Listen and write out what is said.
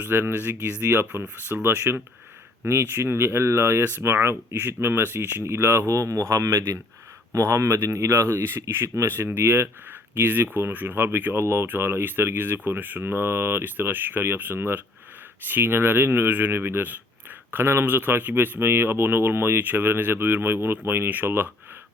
Sözlerinizi gizli yapın, fısıldaşın. Niçin? Li ella yesma'a, işitmemesi için ilahu Muhammedin. Muhammed'in ilahı işitmesin diye gizli konuşun. Halbuki Allahu Teala ister gizli konuşsunlar, ister aşikar yapsınlar. Sinelerin özünü bilir. Kanalımızı takip etmeyi, abone olmayı, çevrenize duyurmayı unutmayın inşallah.